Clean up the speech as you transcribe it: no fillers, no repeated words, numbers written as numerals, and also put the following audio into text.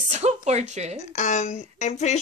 Self-portrait. I'm pretty